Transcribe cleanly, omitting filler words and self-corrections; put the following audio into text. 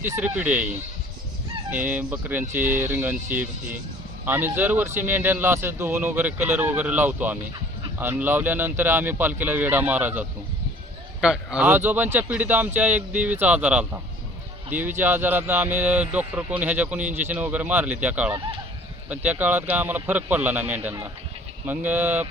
तिसरी पिढी आहे ही. हे बकऱ्यांची, रिंगांची ही. आम्ही दरवर्षी मेंढ्यांना असं धुवून वगैरे कलर वगैरे लावतो आम्ही आणि लावल्यानंतर आम्ही पालखीला वेढा मारा जातो. काय? आजोबांच्या पिढीत आमच्या एक देवीचा आजार आला. देवीच्या आजारात आम्ही डॉक्टर कोण ह्याच्या कोणी इंजेक्शन वगैरे मारले त्या काळात, पण त्या काळात काय आम्हाला फरक पडला नाही मेंढ्यांना. मग.